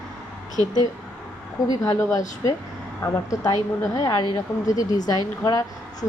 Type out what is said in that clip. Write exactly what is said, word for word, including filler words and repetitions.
খেতে খুবই ভালোবাসবে, আমার তো তাই মনে হয়। আর এরকম যদি ডিজাইন করা।